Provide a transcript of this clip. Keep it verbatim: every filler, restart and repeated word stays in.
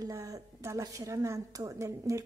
dall'affioramento nel, nel